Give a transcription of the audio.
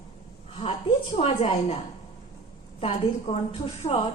হাতে ছোঁয়া যায় না। তাদের কণ্ঠস্বর।